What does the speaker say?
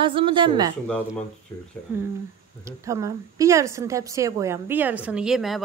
Lazımı deme. Soğusun, daha duman tutuyor Kerem. Tamam. Bir yarısını tepsiye koyan, bir yarısını yemeğe.